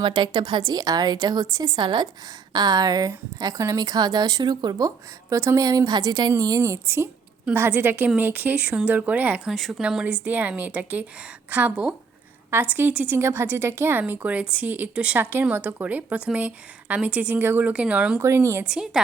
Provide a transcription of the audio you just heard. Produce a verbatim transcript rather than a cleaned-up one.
একটা ভাজি, আর এটা হচ্ছে সালাদ। আর এখন আমি খাওয়া দাওয়া শুরু করব। প্রথমে আমি ভাজিটা নিয়ে নিচ্ছি। ভাজিটাকে মেখে সুন্দর করে এখন শুকনা মরিচ দিয়ে আমি এটাকে খাবো। আজকে এই চিচিঙ্গা ভাজিটাকে আমি করেছি একটু শাকের মতো করে। প্রথমে আমি চিচিঙ্গাগুলোকে নরম করে নিয়েছি।